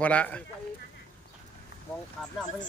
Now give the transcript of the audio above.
พอละ มองอาบน้ำเพิ่น